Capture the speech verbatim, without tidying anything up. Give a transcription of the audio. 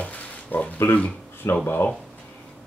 Or blue snowball.